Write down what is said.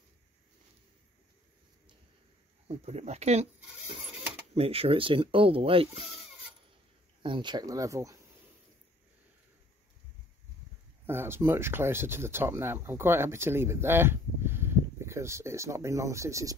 We put it back in, make sure it's in all the way, and check the level. That's much closer to the top now. I'm quite happy to leave it there because it's not been long since it's